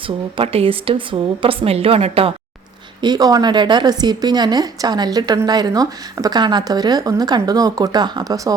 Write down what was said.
Super ടേസ്റ്റും super സ്മെല്ലുമാണ് കേട്ടോ. ഈ ഓണടയുടെ റെസിപ്പി ഞാൻ ചാനലിൽ ഇട്ടിട്ടുണ്ടായിരുന്നു. അപ്പോൾ കാണാത്തവർ ഒന്ന് കണ്ടു നോക്കൂ കേട്ടോ. അപ്പോൾ.